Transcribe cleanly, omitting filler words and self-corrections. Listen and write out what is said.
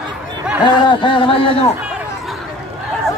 خير آ خير وئي وڃو.